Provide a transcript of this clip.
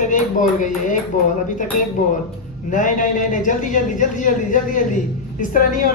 एक बॉल गई है, एक बॉल अभी तक, एक बॉल। नहीं नहीं नहीं नहीं, जल्दी जल्दी जल्दी जल्दी जल्दी जल्दी, इस तरह नहीं।